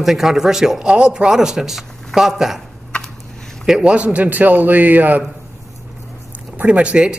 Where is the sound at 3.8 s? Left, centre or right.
Right.